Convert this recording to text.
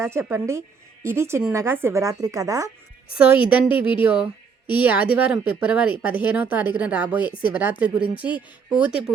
చెప్పండి. ఇది చిన్నగా శివరాత్రి కదా. సో ఇదండి వీడియో. ఈ ఆదివారం ఫిబ్రవరి 15వ తారీఖున రాబోయే శివరాత్రి గురించి పూర్తి.